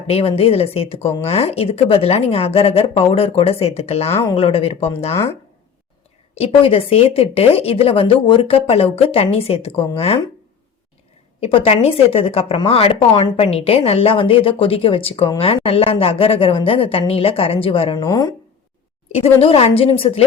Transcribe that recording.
அப்படியே வந்து இதில் சேர்த்துக்கோங்க. இதுக்கு பதிலாக நீங்கள் அகர் அகர் பவுடர் கூட சேர்த்துக்கலாம், உங்களோட விருப்பம் தான். இப்போ இதை சேர்த்துட்டு இதில் வந்து 1 கப் அளவுக்கு தண்ணி சேர்த்துக்கோங்க. இப்போ தண்ணி சேர்த்ததுக்கு அப்புறமா அடுப்பை ஆன் பண்ணிட்டு நல்லா வந்து இதை கொதிக்க வச்சுக்கோங்க. நல்லா அந்த அகர் அகர் வந்து அந்த தண்ணியில் கரைஞ்சி வரணும். இது வந்து ஒரு 5 நிமிஷத்துலேயே.